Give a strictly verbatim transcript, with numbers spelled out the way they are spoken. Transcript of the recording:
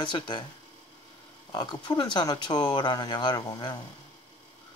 했을 때, 아, 그 푸른 산호초라는 영화를 보면.